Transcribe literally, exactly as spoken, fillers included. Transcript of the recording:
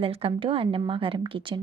Welcome to Annam Aakaram kitchen.